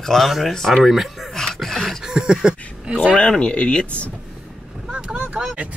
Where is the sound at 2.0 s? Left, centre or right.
Centre.